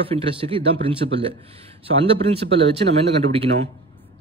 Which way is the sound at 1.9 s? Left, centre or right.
Right.